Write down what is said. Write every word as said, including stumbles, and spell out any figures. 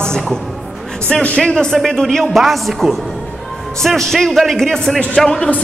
Básico. Ser cheio da sabedoria é o básico. Ser cheio da alegria celestial, onde você